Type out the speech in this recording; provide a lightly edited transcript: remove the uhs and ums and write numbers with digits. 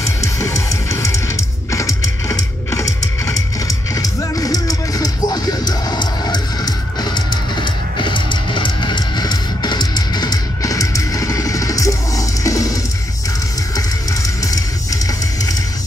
Let me hear you make some fucking noise!